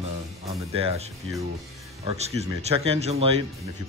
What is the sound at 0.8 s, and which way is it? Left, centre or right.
Speech, centre.